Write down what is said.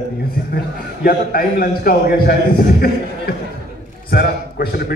या तो time lunch का हो गया शायद इसलिए। सर, आप क्वेश्चन रिपीट।